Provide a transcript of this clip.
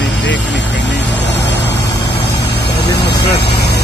Ni tehnika, ništa. Radimo sve.